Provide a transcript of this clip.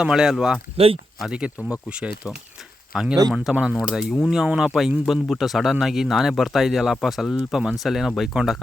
ಮಳೆ ಅಲ್ವಾ, ಅದಕ್ಕೆ ತುಂಬ ಖುಷಿ ಆಯಿತು. ಹಂಗೆ ನಮ್ಮ ಅಣ್ಣ ತಮ್ಮನ ನೋಡಿದೆ, ಇವ್ನು ಯಾವನಪ್ಪ ಹಿಂಗೆ ಬಂದ್ಬಿಟ್ಟ ಸಡನ್ನಾಗಿ, ನಾನೇ ಬರ್ತಾ ಇದೆಯಲ್ಲಪ್ಪ, ಸ್ವಲ್ಪ ಮನಸ್ಸಲ್ಲಿ ಏನೋ ಬೈಕೊಂಡ.